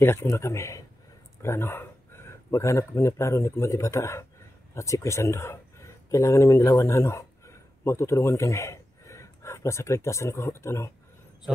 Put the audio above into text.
Relax muna kami. Para ano, maghanap kami ng plano ni Kumandi Bata at si Kuya Sando. Kailangan namin dalawa na ano, magtutulungan kami para sa kaligtasan ko at ano.